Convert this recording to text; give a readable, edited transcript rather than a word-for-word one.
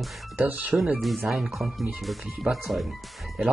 Und das schöne Design konnten mich wirklich überzeugen. Der